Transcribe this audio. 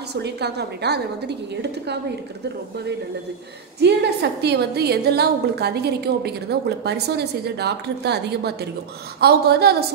சொல்லியிருக்காங்க அப்படின்னா அதை வந்து நீங்கள் எடுத்துக்காமல் இருக்கிறது ரொம்பவே நல்லது. ஜீரண சக்தியை வந்து எதெல்லாம் உங்களுக்கு அதிகரிக்கும் அப்படிங்கிறத உங்களை பரிசோதனை செஞ்ச டாக்டருக்கு தான் அதிகமாக தெரியும். அவங்க வந்து அதை.